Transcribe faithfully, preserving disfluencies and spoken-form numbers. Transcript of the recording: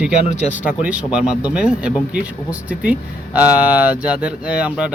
শেখানোর চেষ্টা করি সবার মাধ্যমে এবং কি উপস্থিতি আহ, যাদের আহ, আমরা।